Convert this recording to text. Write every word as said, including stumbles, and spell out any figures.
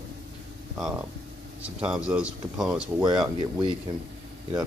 Uh, sometimes those components will wear out and get weak, and you know,